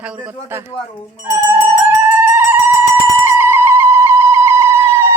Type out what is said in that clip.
ঠাকুর কর্তা।